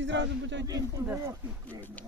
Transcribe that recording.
Зразу буде один.